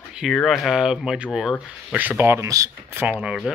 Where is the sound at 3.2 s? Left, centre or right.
Centre.